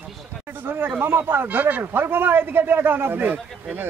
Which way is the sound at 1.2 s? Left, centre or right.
Right.